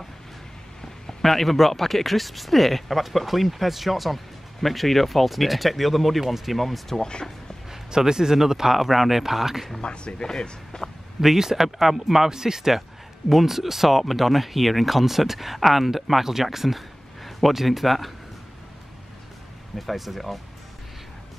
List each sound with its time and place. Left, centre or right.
1.2 s speech: centre
7.0 s speech: left
7.7 s speech: centre
8.7 s speech: centre
9.8 s speech: left
10.2 s speech: left
11.1 s speech: centre
19.9 s speech: centre